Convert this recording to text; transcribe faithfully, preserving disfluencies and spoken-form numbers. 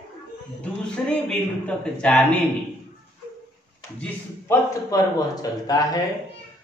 दूसरे बिंदु तक जाने में जिस पथ पर वह चलता है।